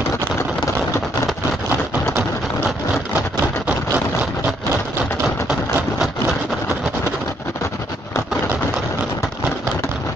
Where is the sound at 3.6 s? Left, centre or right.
Right.